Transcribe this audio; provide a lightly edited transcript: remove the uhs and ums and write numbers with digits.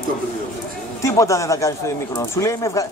Τίποτα δεν θα κάνει στο ημίχρονο. Σου λέει.